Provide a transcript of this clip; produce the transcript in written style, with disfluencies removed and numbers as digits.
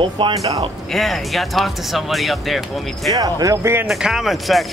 We'll find out. Yeah, you gotta talk to somebody up there for me, Terrell. Yeah, they'll be in the comment section.